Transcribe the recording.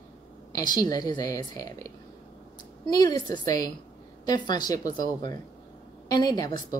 And she let his ass have it. Needless to say, their friendship was over, and they never spoke.